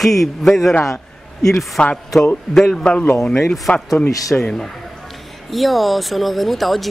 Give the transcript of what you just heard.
Chi vedrà il fatto del Vallone, il fatto nisseno. Io sono venuta oggi